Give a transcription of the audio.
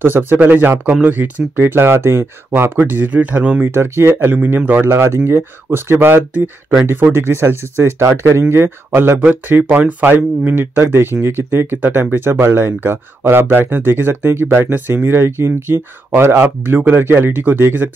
तो सबसे पहले जहाँ आपको हम लोग heat sink plate लगाते हैं वहाँ आपको डिजिटल थर्मोमीटर की एल्यूमिनियम रॉड लगा देंगे। उसके बाद 24 डिग्री सेल्सियस से स्टार्ट करेंगे और लगभग 3.5 मिनट तक देखेंगे कितना टेम्परेचर बढ़ रहा है इनका। और आप ब्राइटनेस देख ही सकते हैं कि ब्राइटनेस सेम ही रहेगी इनकी। और आप ब्लू कलर की एलईडी को देख ही सकते।